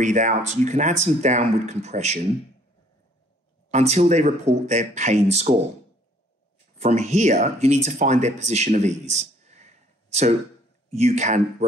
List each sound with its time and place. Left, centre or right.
0.0 s speech: right
3.7 s speech: right
6.8 s speech: right